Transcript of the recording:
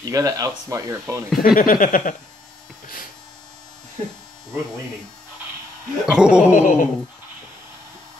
You got to outsmart your opponent. We're both leaning. Oh.